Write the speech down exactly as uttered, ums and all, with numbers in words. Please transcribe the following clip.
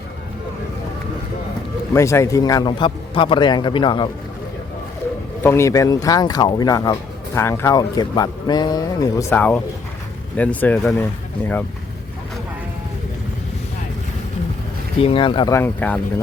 ไม่ใช่ทีมงานของพับพระประแดงครับพี่น้องครับ ตรงนี้เป็นทางเขาพี่น้องครับ ทางเข้าเก็บบัตรแม่นี่ผู้สาว แดนเซอร์ตัวนี้นี่ครับ ทีมงานอลังการพี่น้อง